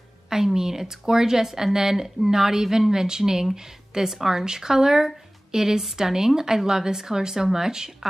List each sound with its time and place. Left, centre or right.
0.3 s a woman's voice: centre